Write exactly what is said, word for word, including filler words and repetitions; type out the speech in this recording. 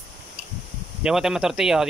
Ya voy a tener más tortillas.